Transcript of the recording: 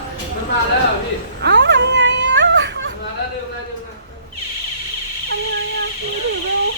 มันมาแล้วเหรอพี่ เอ้าทำไงอะ มันมาแล้วเร็วเลยเร็วเลย ทำไงอะมือถือเบล